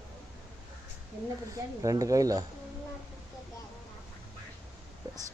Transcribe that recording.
என்ன பிடிச்சாலும் ரெண்டு கையில்.